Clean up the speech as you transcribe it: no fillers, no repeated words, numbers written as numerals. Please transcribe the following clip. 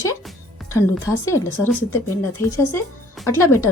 ઠંડુ થશે એટલે સરસ રીતે પેંડા થઈ જશે. આટલા બેટર.